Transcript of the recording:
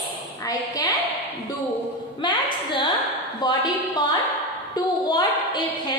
I can do. Match the body part to what it helps.